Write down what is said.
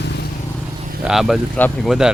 આ બાજુ ટ્રાફિક વધારે.